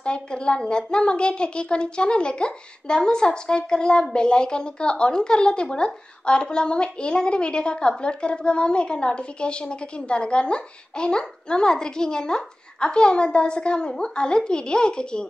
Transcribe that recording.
Subscribe කරලා නැත්නම් මගේ ටෙකී කොනි channel එක දැන්ම සබ්ස්ක්‍රයිබ් කරලා බෙල් අයිකන් එක ඔන් කරලා තිබුණොත් ඔයාලට පුළුවන් මම ඊළඟට වීඩියෝ එකක් අප්ලෝඩ් කරපු ගමන්ම ඒක නොටිෆිකේෂන් එකකින් දැනගන්න. එහෙනම් මම අදට ගිහින් එන්නම්. අපි ආයෙමත් දවසක හමු වෙමු අලුත් වීඩියෝ එකකින්.